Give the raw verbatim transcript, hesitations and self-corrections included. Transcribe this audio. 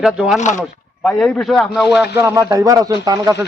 এটা জোয়ান মানুষ ভাই। এই বিষয়ে আপনার ও একজন আমার ড্রাইভার আছেন, তার কাছে।